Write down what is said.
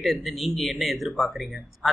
இருந்து நீங்க என்ன எதிர்பார்க்குறீங்க?